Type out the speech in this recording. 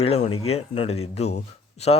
ಬೆಳವಣಿಗೆ ನಡೆದಿದ್ದು.